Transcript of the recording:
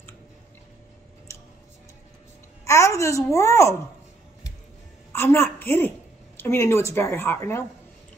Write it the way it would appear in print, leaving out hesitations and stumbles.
Out of this world. I'm not kidding. I mean, I know it's very hot right now.